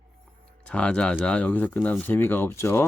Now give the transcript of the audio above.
자자자, 여기서 끝나면 재미가 없죠.